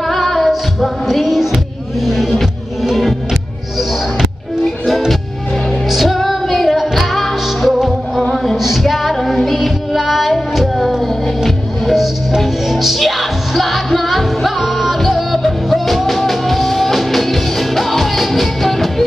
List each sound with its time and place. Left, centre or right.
0.0 s singing: centre
2.0 s music: centre
4.8 s music: centre